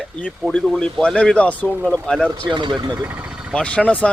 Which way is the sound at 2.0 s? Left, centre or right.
Centre.